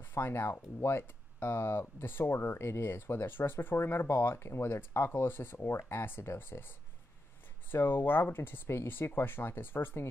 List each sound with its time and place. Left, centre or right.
0.0 s speech: left
7.7 s speech: left